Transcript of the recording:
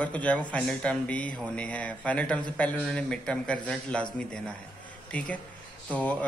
को जो है वो फाइनल टर्म भी होने हैं। फाइनल टर्म से पहले उन्होंने मिड टर्म का रिजल्ट लाजमी देना है, ठीक है। तो।